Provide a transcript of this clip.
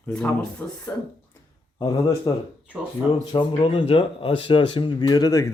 Öyle mi? Sabırsızsın. Arkadaşlar Çok yol çamur olunca aşağı şimdi bir yere de gidiyor.